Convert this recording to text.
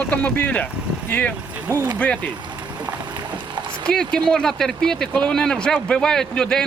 Автомобіля і був вбитий. Скільки можна терпіти, коли вони вже вбивають людей?